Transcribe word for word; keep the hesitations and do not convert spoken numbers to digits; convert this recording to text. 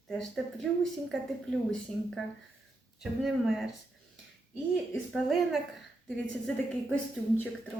Теж теплюсінька, теплюсінька, щоб не мерз. І із пеленок, дивіться, це такий костюмчик.